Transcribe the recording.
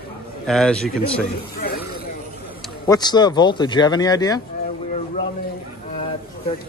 As you can see. What's the voltage? You have any idea? We're running at 30.